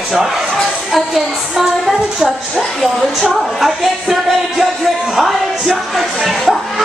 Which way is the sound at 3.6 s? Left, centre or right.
Centre.